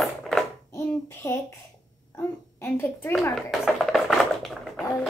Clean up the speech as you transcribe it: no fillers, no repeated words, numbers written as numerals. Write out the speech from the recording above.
And pick three markers.